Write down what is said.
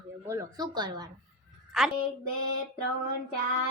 બોલો, શું કરવાનું? 1, 2, 3, 4.